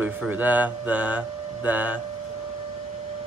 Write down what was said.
Through there, there, there.